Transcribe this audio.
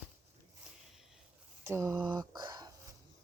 Так.